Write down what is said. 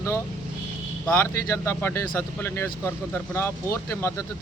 Bharatiya Janata party Sathupalli నియోజకవర్గం తరఫున పూర్తి మద్దతు.